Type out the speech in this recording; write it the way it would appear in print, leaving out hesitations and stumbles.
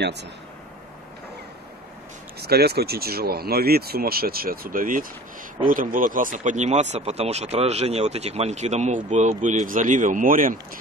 С коляской очень тяжело, но вид сумасшедший отсюда вид. Утром было классно подниматься, потому что отражение вот этих маленьких домов были в заливе, в море.